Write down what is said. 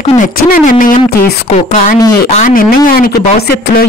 నీకు నచ్చిన నిర్ణయం తీసుకో, కానీ ఆ నిర్ణయానికి భవిష్యత్తులో